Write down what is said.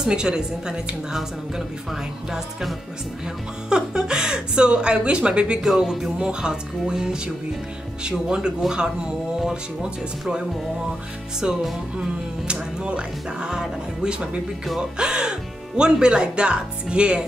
Make sure there's internet in the house and I'm gonna be fine. That's the kind of person I am. So I wish my baby girl would be more outgoing. She'll want to go out more. She wants to explore more. So I'm not like that, and I wish my baby girl wouldn't be like that. Yeah.